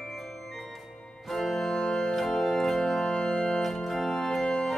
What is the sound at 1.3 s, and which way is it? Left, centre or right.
Organ, centre.